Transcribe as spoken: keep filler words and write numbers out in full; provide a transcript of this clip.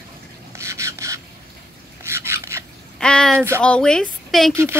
As always, thank you for